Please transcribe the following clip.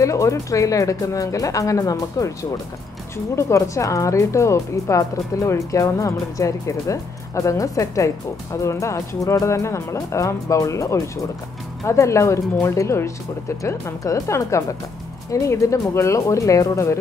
ഇതിൽ ഒരു ട്രെയിലാണ് എടുക്കുന്നതെങ്കിൽ അങ്ങനെ നമുക്ക് ഒഴിച്ചു കൊടുക്കാം. ചൂട് കുറച്ച് ആറിയിട്ട് ഈ പാത്രത്തിൽ ഒഴിക്കാമെന്ന് നമ്മൾ വിചാരിക്കരുത്, അതങ്ങ് സെറ്റായി പോകും. അതുകൊണ്ട് ആ ചൂടോടെ തന്നെ നമ്മൾ ആ ബൗളിൽ ഒഴിച്ചു കൊടുക്കാം. അതെല്ലാം ഒരു മോൾഡിൽ ഒഴിച്ചു കൊടുത്തിട്ട് നമുക്കത് തണുക്കാൻ വെക്കാം. ഇനി ഇതിന്റെ മുകളിൽ ഒരു ലെയറൂടെ വരും.